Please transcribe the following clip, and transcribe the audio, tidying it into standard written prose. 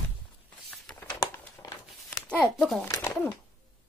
Evet, bu kadar, değil mi?